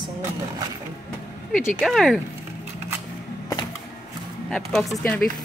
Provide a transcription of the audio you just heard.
Where'd you go? That box is going to be